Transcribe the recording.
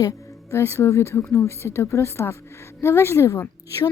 Весело відгукнувся Доброслав. Неважливо, що.